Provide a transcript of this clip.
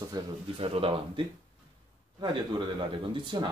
Di ferro davanti, radiatore dell'aria condizionata.